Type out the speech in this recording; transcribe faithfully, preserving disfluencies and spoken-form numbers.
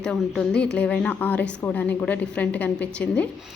ఉంటుంది. ఇట్లా ఏవైనా ఆరేసుకోవడానికి కూడా డిఫరెంట్గా అనిపించింది.